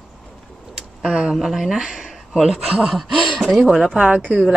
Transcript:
อะไรนะ โหระพา อันนี้โหระพาคือ